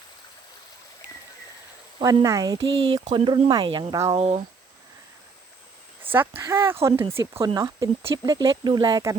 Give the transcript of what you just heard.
วันไหนที่คนรุ่นใหม่อย่างเรา สัก 5 คนถึง 10 คนเนาะเป็นทริปเล็กๆ ดูแลกัน